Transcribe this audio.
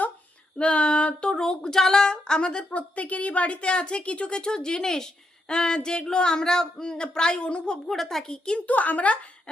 তো রোগ জ্বালা আমাদের প্রত্যেকেরই বাড়িতে আছে। কিছু কিছু জিনিস যেগুলো আমরা প্রায় অনুভব করে থাকি, কিন্তু আমরা